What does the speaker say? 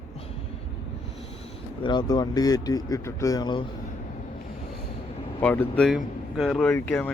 ഇതിനകത്ത് വണ്ടി കയറ്റി ഇട്ടിട്ട് ഞങ്ങൾ പടുതയും കയറ് കഴിക്കാൻ.